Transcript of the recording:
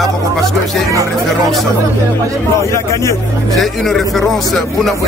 Parce que j'ai une référence. Non, il a gagné. J'ai une référence. Buna.